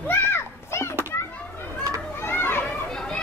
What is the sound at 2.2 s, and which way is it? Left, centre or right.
Children playing, left.